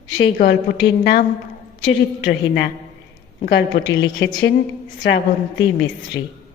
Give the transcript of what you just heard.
সেই গল্পটির নাম চরিত্রহীনা। গল্পটি লিখেছেন শ্রাবন্তী মিস্ত্রি।